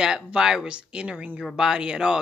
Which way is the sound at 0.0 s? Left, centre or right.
Centre.